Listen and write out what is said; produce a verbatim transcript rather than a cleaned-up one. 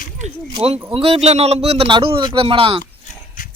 உங் உங்கள் வீட்டில் நுழம்பு இந்த நடுவில் இருக்கிற மேடம்.